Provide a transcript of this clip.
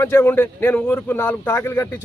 మంచిగా ఉండే. నేను ఊరుకు 4 టాకీలు కట్టించి.